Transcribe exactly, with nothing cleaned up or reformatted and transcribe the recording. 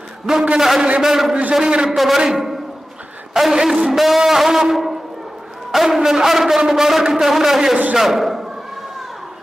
نقل عن الإمام ابن جرير الطبري الإجماع أن الأرض المباركة هنا هي الشام.